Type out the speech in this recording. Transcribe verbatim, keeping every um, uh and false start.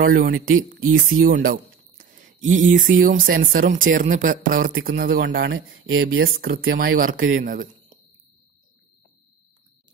Unit E C U ഉണ്ടാവും. ഈ E C യുവും സെൻസറും ചേർന്ന് പ്രവർത്തിക്കുന്നത് കൊണ്ടാണ് A B S കൃത്യമായി വർക്ക് ചെയ്യുന്നത്.